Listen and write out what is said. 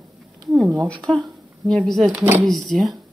Немножко, не обязательно везде.